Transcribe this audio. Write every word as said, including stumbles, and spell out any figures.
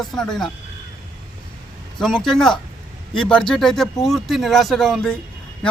చేస్తున్నాడు ఈయన. సో ముఖ్యంగా ఈ బడ్జెట్ అయితే పూర్తి నిరాశగా ఉంది.